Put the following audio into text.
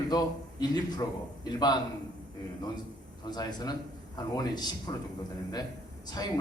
도 1, 2%고 일반 돈사에서는 한 5 내지 10% 정도 되는데 사익.